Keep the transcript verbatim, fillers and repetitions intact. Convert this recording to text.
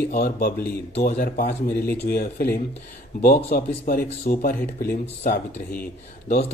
और बबली दो हज़ार पाँच में रिलीज हुई यह film box office पर एक सुपरहिट फिल्म साबित रही। दोस्तों।